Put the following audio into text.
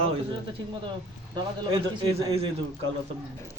তো ঠিক মতো ডলা দিল। এই যে কালো।